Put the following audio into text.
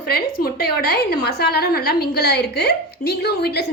Friends, முட்டையோட இந்த மசாலாலாம் நல்லா மிங்கிள் ஆயிருக்கு. நீங்களும் உங்கள் வீட்டில்.